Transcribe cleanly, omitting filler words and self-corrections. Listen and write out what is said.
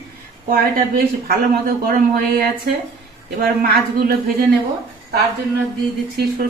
কড়াইটা বেশ ভালো মতো গরম হয়ে গেছে। এবার মাছগুলো ভেজে নেব। তার জন্য দিয়ে দিচ্ছি।